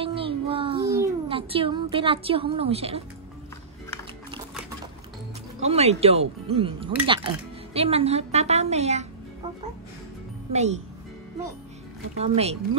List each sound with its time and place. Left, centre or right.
0.0 s child singing: centre
5.6 s speech: centre
10.5 s speech: centre
12.2 s speech: centre